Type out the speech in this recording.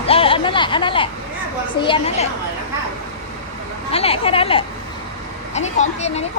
เอออันนั้นแหละอันนั้นแหละ สีอันนั้นแหละ นั่นแหละแค่นั้นแหละ อันนี้ของกินอันนี้